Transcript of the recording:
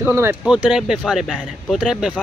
Secondo me potrebbe fare bene, potrebbe fare.